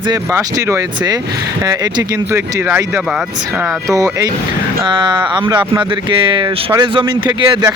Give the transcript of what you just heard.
যে বাসটি রয়েছে এটি কিন্তু একটি রাইদা বাস। তো এই আমরা আপনাদেরকে সরেজমিন থেকে।